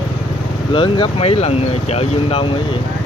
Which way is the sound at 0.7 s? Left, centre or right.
Left.